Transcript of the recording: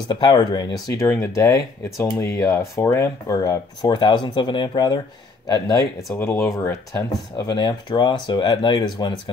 The power drain. You'll see during the day it's only 4 amp, or 4 thousandths of an amp rather. At night it's a little over a tenth of an amp draw, so at night is when it's going